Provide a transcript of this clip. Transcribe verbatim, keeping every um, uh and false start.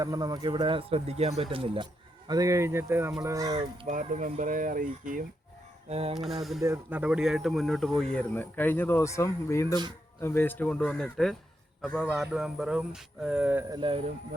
കാരണം നമുക്കിവിടെ ശ്രദ്ധിക്കാൻ പറ്റുന്നില്ല. അത് കഴിഞ്ഞിട്ട് നമ്മൾ വാർഡ് മെമ്പറെ അറിയിക്കുകയും അങ്ങനെ അതിന്റെ നടപടിയായിട്ട് മുന്നോട്ട് പോവുകയായിരുന്നു. കഴിഞ്ഞ ദിവസം വീണ്ടും വേസ്റ്റ് കൊണ്ടുവന്നിട്ട് അപ്പോൾ വാർഡ് മെമ്പറും എല്ലാവരും.